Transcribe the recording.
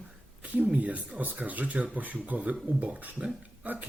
Kim jest oskarżyciel posiłkowy uboczny, a kim